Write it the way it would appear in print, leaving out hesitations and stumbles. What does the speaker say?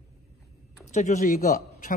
这就是一个穿。